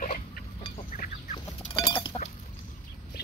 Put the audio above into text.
(no speech)